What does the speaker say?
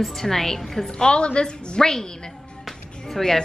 Tonight, because all of this rain. So we gotta